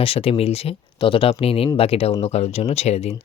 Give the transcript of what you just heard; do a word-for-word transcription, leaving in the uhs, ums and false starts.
সাথে মিলছে ততটা আপনি নিন, বাকিটা অন্য কারোর জন্য ছেড়ে দিন।